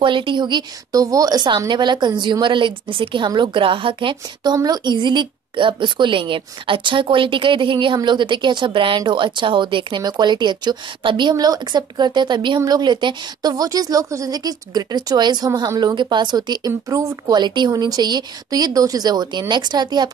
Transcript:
Quality होगी तो वो सामने वाला कंज्यूमर, जैसे कि हम लोग ग्राहक हैं, तो हम लोग इजीली उसको लेंगे। अच्छा क्वालिटी का ही देखेंगे हम लोग, देते कि अच्छा ब्रांड हो, अच्छा हो, देखने में क्वालिटी अच्छी हो, तभी हम लोग एक्सेप्ट करते हैं, तभी हम लोग लेते हैं। तो वो चीज़ लोग सोचते हैं कि ग्रेटर चॉइस हम लोगों के पास होती है, इम्प्रूव्ड क्वालिटी होनी चाहिए। तो ये दो चीज़ें होती हैं। नेक्स्ट आती है।